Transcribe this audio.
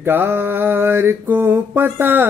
को पता।